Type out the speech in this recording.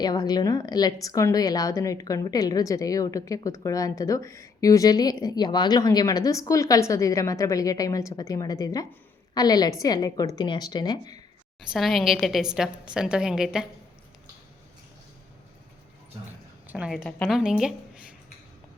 ಯಾವಾಗ್ಲೂ ಲಟ್ಸ್ಕೊಂಡು ಎಲ್ಲದನ್ನು ಇಟ್ಕೊಂಡ್ಬಿಟ್ಟು ಎಲ್ಲರೂ ಜೊತೆಗೆ ಊಟಕ್ಕೆ ಕೂತ್ಕೊಳ್ಳೋ ಅಂಥದ್ದು. ಯೂಶ್ವಲಿ ಯಾವಾಗಲೂ ಹಾಗೆ ಮಾಡೋದು. ಸ್ಕೂಲ್ ಕಳಿಸೋದಿದ್ರೆ ಮಾತ್ರ ಬೆಳಗ್ಗೆ ಟೈಮಲ್ಲಿ ಚಪಾತಿ ಮಾಡೋದಿದ್ರೆ ಅಲ್ಲೇ ಲಟ್ಸಿ ಅಲ್ಲೇ ಕೊಡ್ತೀನಿ ಅಷ್ಟೇ. ಸನ ಹೆಂಗೈತೆ ಟೇಸ್ಟು? ಸಂತು ಹೆಂಗೈತೆ? ಚೆನ್ನಾಗೈತೆ ಅಕ್ಕನೋ ನಿಂಗೆ?